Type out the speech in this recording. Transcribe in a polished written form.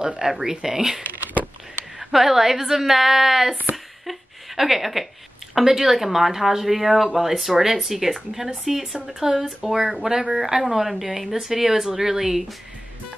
Of everything. My life is a mess. Okay. I'm gonna do like a montage video while I sort it so you guys can kind of see some of the clothes or whatever. I don't know what I'm doing. This video is literally,